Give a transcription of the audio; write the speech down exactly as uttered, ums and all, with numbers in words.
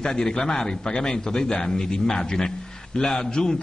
Di reclamare il pagamento dei danni d'immagine. La Giunta